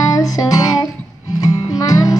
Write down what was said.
So red. Mom.